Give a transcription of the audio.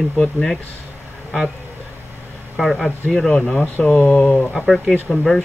Input next at char at 0, no? So uppercase conversion.